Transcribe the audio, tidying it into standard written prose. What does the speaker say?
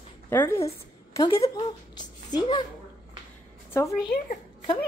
There it is. Come get the ball. Xena. It's over here. Come here.